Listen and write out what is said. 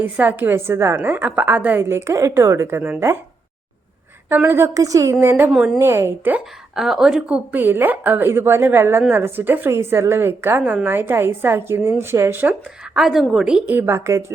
ഐസാക്കി വെച്ചതാണ്. അപ്പോൾ അതതിലേക്ക് ഇട്ട് കൊടുക്കുന്നുണ്ട്. നമ്മളിതൊക്കെ ചെയ്യുന്നതിന്റെ മുന്നേ ആയിട്ട് ഒരു കുപ്പിയിൽ ഇതുപോലെ വെള്ളം നിറച്ചിട്ട് ഫ്രീസറിൽ വെക്കുക. നന്നായിട്ട് ഐസാക്കിയതിന് ശേഷം അതും കൂടി ഈ ബക്കറ്റിൽ.